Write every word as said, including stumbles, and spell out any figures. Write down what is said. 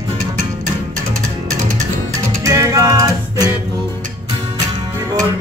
Llegaste tú y volviste.